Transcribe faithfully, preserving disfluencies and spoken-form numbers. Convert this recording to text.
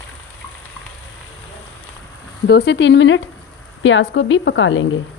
दो से तीन मिनट प्याज को भी पका लेंगे।